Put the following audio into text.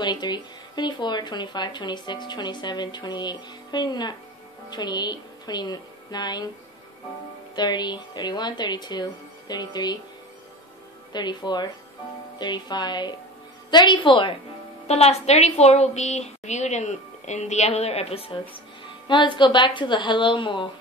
23, 24, 25, 26, 27, 28, 29, 28, 29, 30, 31, 32, 33, 34, 35, 34. The last 34 will be reviewed in the other episodes. Now let's go back to the Hello Mole.